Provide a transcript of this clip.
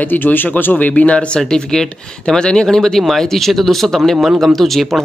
માહિતી જોઈ શકો છો, વેબિનાર, સર્ટિફિકેટ તેમજ અન્ય ઘણી બધી માહિતી છે. તો દોસ્તો, તમને મનગમતું જે પણ